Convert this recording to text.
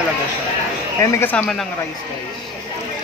Talaga siya. And may kasama ng rice, guys.